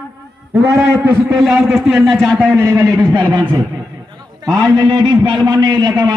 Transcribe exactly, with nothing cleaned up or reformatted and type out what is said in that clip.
दोबारा एक कुश्ती कोई और कुश्ती लड़ना चाहता है, लड़ेगा लेडीज पहलवान से। आज लेडीज पहलवान ने लड़का।